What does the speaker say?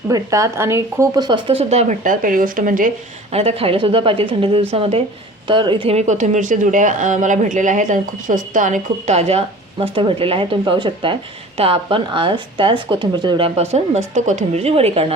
भेटतात आणि खूप स्वस्तसुद्धा भेटतात पहिली गोष्ट म्हणजे, आणि त्या खायलासुद्धा पाहिजे थंडीच्या दिवसामध्ये. तर इथे मी कोथिंबीरच्या जुड्या मला भेटलेल्या आहेत आणि खूप स्वस्त आणि खूप ताज्या मस्त भेटलेल्या आहेत, तुम्ही पाहू शकताय. तर आपण आज त्याच कोथिंबीरच्या जुड्यांपासून मस्त कोथिंबीरची वडी करणार.